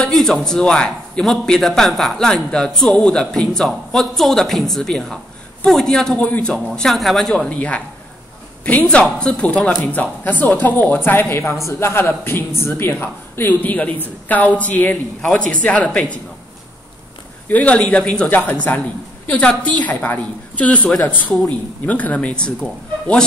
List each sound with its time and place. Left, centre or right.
0.1 s speech: centre
6.1 s speech: centre
7.4 s speech: centre
9.7 s speech: left
17.5 s speech: centre